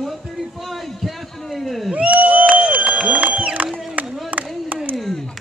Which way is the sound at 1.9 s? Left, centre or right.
Right.